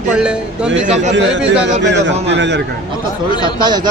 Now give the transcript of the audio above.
पडले 2 दीस आमकां थंय बी जागो मेळना. 3000 काय? आता 27,000.